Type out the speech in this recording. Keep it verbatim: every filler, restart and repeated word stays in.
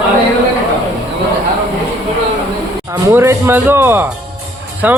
આ મુહૂર્તમાં જો.